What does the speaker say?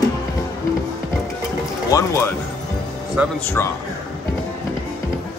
1 wood, 7 straw.